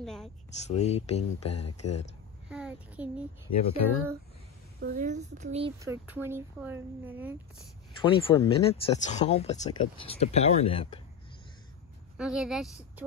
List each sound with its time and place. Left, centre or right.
0.0 s a sound: centre
0.7 s speech: centre
2.5 s a child's voice: centre
3.5 s speech: left
4.7 s speech: right; by 7.3 s centre
8.0 s speech: centre
12.2 s a woman's voice: centre